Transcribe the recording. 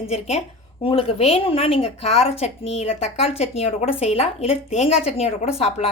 செஞ்சுருக்கேன். உங்களுக்கு வேணும்னா நீங்கள் கார சட்னி இல்லை தக்காளி சட்னியோட கூட செய்யலாம், இல்லை தேங்காய் சட்னியோட கூட சாப்பிட்லாம்.